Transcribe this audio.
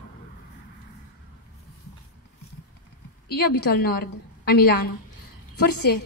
Io abito al nord, a Milano. Forse.